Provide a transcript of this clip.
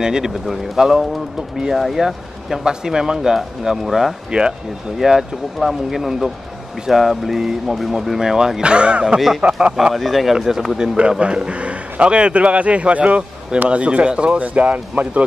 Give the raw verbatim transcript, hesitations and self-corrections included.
Aja dibetulin. Kalau untuk biaya yang pasti memang nggak nggak murah, Ya. gitu. Ya cukuplah mungkin untuk bisa beli mobil-mobil mewah gitu ya. Tapi yang pasti saya nggak bisa sebutin berapa. Gitu. Oke, terima kasih Mas Siap. Bro. Sukses Terima kasih juga. Sukses. Terus Dan maju terus.